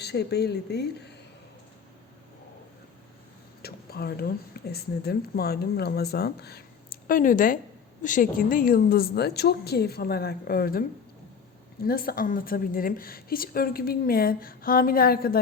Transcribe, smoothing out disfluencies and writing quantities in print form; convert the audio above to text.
Şey belli değil. Çok pardon, esnedim. Malum Ramazan. Önü de bu şekilde yıldızlı. Çok keyif alarak ördüm. Nasıl anlatabilirim? Hiç örgü bilmeyen hamile arkadaş.